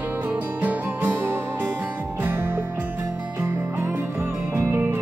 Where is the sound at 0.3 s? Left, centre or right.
Right.